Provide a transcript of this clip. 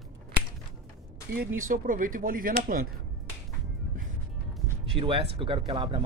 E nisso eu aproveito e vou aliviando a planta. Tiro essa que eu quero que ela abra.